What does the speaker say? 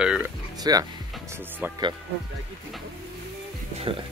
So yeah, this is like a...